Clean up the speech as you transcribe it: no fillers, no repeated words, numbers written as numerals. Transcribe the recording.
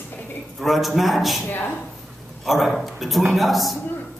Grudge match? Yeah. All right, between us,